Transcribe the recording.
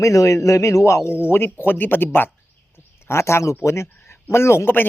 เลยไม่รู้ว่าโอ้โหนี่คนที่ปฏิบัติ หาทางหลุดพ้นเนี่ย มันหลงก็ไปใน